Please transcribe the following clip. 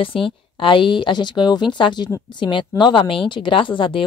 Assim, aí a gente ganhou 20 sacos de cimento novamente, graças a Deus.